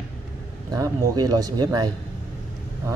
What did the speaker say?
Đó, mua cái loại sim ghép này. Đó.